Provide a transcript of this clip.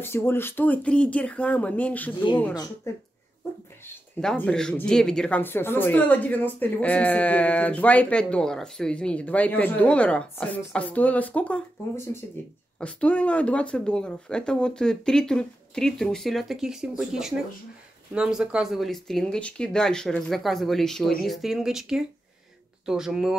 Всего лишь стоит 3 дирхама, меньше 9, доллара. Что ты? Вот брешет. Да, брешу. 9 дирхам, все, Она стоила 90 или 89. 2,5 доллара, все, извините, 2,5 доллара. А стоило сколько? По-моему, 89. А стоило 20 долларов. Это вот три труселя таких симпатичных. Нам заказывали стрингочки. Дальше заказывали еще одни стрингочки. Тоже мы